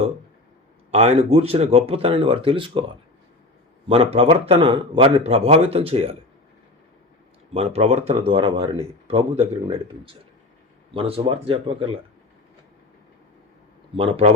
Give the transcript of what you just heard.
ఆయన గూర్చిన గొప్పతనాన్ని వారు తెలుసుకోవాలి. మన ప్రవర్తన వారిని ప్రభావితం చేయాలి. మన ప్రవర్తన ద్వారా వారిని ప్రభు దగ్గరికి నడిపించాలి. మన సువార్త చెప్పకర్లా, మన